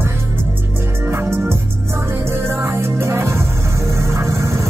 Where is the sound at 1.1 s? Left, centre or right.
Right.